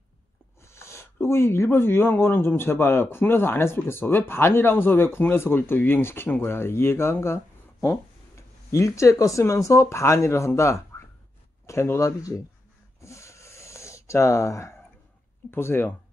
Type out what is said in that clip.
그리고 이 일본에서 유행한 거는 좀 제발 국내에서 안 했으면 좋겠어. 왜 반일하면서 왜 국내에서 그걸 또 유행시키는 거야? 이해가 안 가? 어? 일제 거 쓰면서 반일을 한다. 개노답이지. 자, 보세요.